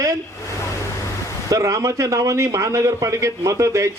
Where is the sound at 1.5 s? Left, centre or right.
Right.